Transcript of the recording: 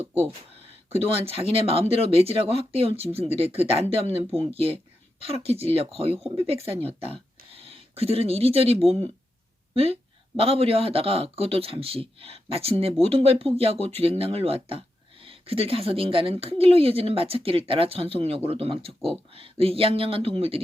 없었고 그동안 자기네 마음대로 매질하고 학대해온 짐승들의 그 난데없는 봉기에 파랗게 질려 거의 혼비백산이었다. 그들은 이리저리 몸을 막아보려 하다가 그것도 잠시 마침내 모든 걸 포기하고 줄행랑을 놓았다. 그들 다섯 인간은 큰 길로 이어지는 마차길을 따라 전속력으로 도망쳤고 의기양양한 동물들이.